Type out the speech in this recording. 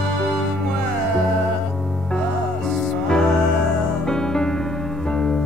Somewhere a smile.